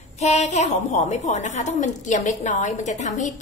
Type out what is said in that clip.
แค่หอมๆไม่พอนะคะ ต้องมันเกรียมเล็กน้อย มันจะทำให้